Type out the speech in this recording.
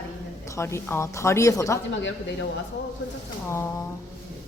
다리, 아, 다리에서 자? 마지막에 이렇게 내려와서 선착장. 아.